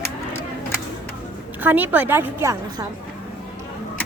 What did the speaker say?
คราวนี้เปิดได้ทุกอย่างนะครับ